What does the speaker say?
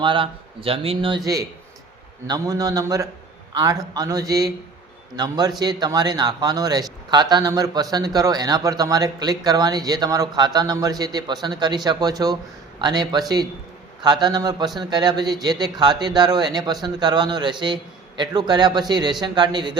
તમારા જમીનનો જે નમૂનો નંબર 8 આનો જે નંબર છે તમારે નાખવાનો રહેશે. ખાતા નંબર પસંદ કરો, એના પર તમારે ક્લિક કરવાની. જે તમારો ખાતા નંબર છે તે પસંદ કરી શકો છો અને પછી ખાતા નંબર પસંદ કર્યા પછી જે તે ખાતેદાર હોય એને પસંદ કરવાનો રહેશે. એટલું કર્યા પછી રેશન કાર્ડની વિગત.